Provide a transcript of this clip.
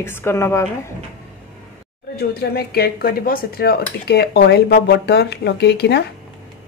Mix କରିନେବା ଆମେ। ଯେଉଁଥିରେ ଆମେ କେକ୍ କରିବ, ସେଥିରେ ଟିକେ ଅଏଲ୍ ବା ବଟର ଲଗେଇକିନା।